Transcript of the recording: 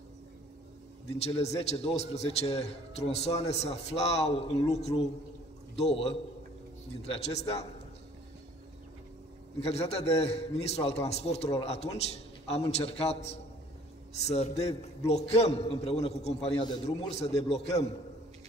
Din cele 10-12 tronsoane se aflau în lucru două dintre acestea. În calitate de ministru al transporturilor atunci, am încercat să deblocăm împreună cu compania de drumuri, să deblocăm.